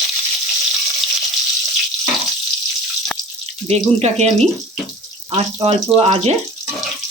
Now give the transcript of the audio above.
বেগুনটাকে আমি অল্প আজে।